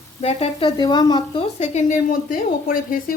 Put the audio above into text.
ব্যাটারটা দেওয়া মাত্র সেকেন্ডের মধ্যে ওপরে ভেসে।